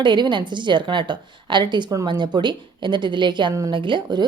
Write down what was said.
എരിവിനനുസരിച്ച് ചേർക്കണം കേട്ടോ. 1/2 ടീസ്പൂൺ മഞ്ഞൾപ്പൊടി. എന്നിട്ട് ഇതിലേക്കാണെന്നുണ്ടെങ്കിൽ ഒരു